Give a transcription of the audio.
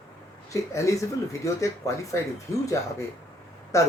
সেই এলিজিবল ভিডিওতে qualified view যা হবে তার